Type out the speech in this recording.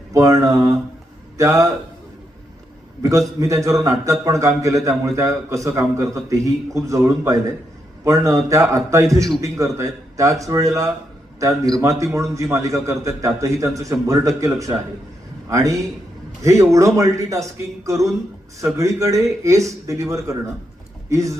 पण त्या, because मी त्यांच्यावर नाटकात पण काम केलं, त्यामुळे त्या कसं काम करतात तेही खूप जवळून पाहिलंय. पण त्या आत्ता इथे शूटिंग करतायत, त्याच वेळेला त्या निर्माती म्हणून जी मालिका करतायत त्यातही त्यांचं 100% लक्ष आहे. आणि हे एवढं मल्टीटास्किंग करून सगळीकडे एस डिलिव्हर करणं इज.